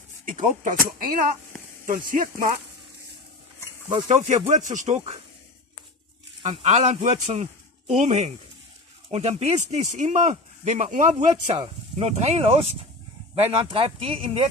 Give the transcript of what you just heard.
Ich grab da so einer, dann sieht man, was da für ein Wurzelstock an allen Wurzeln umhängt. Und am besten ist immer, wenn man eine Wurzel noch drin lässt, weil dann treibt die im nächsten